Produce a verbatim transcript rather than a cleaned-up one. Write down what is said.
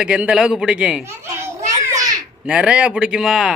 எந்த அளவுக்கு பிடிக்கும்? நிறையா பிடிக்குமா?